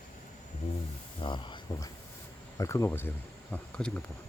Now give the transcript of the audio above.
아, 이거 봐. 알 큰 거 보세요. 아, 커진 거 봐봐.